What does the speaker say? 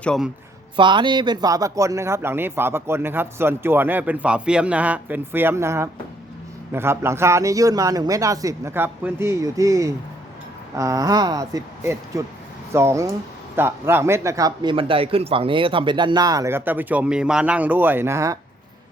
ชม ฝานี่เป็นฝาปะกลนะครับ หลังนี้ฝาปะกลนะครับ ส่วนจั่วเนี่ยเป็นฝาเฟียมนะฮะเป็นเฟียมนะครับ หลังคานี่ยื่นมา1เมตร50นะครับ พื้นที่อยู่ที่ 51.2 ตารางเมตรนะครับ มีบันไดขึ้นฝั่งนี้ก็ทำเป็นด้านหน้าเลยครับท่านผู้ชมมีมานั่งด้วยนะฮะ